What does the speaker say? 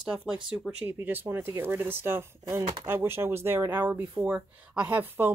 Stuff like super cheap. He just wanted to get rid of the stuff, and I wish I was there an hour before. I have foam.